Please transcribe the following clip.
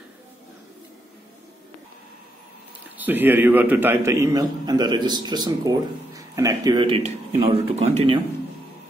So here you got to type the email and the registration code and activate it in order to continue.